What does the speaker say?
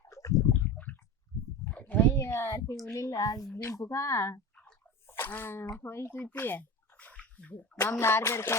పోయి నీళ్ళు దింపుగా పోయి చూపి మమ్మల్ని ఆరు.